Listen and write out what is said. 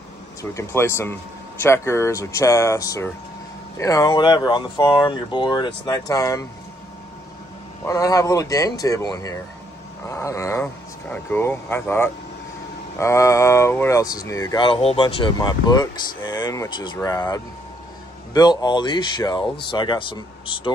So we can play some checkers or chess or, you know, whatever. On the farm, you're bored, it's nighttime. Why not have a little game table in here? I don't know. It's kind of cool, I thought. What else is new? Got a whole bunch of my books in, which is rad. Built all these shelves, so I got some storage.